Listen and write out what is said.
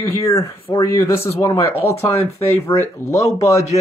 Here for you. This is one of my all-time favorite low-budget